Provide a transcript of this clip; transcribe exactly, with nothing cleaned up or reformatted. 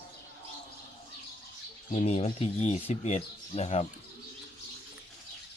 มื้อนี้วันที่ยี่สิบเอ็ดนะครับ